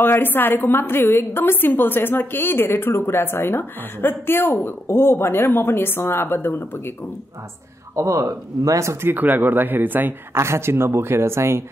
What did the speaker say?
अगाडि सारेको मात्रै हो। एकदमै सिम्पल छ, यसमा केही धेरै ठुलो कुरा छैन र त्यो हो भनेर म पनि यससँग आबद्ध हुन पुगेको हुँ। अब नयाँ शक्तिकै कुरा गर्दाखेरि चाहिँ आँखा चिन्ह बोकेर चाहिँ।